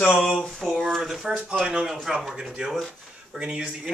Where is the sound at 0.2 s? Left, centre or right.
Centre.